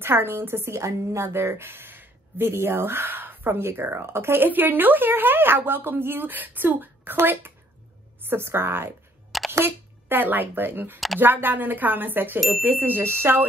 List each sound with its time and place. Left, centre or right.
0.0 s speech: right
0.7 s a woman's voice: right
9.3 s single-lens reflex camera: centre
9.7 s speech: right
12.5 s speech: right
13.0 s speech: right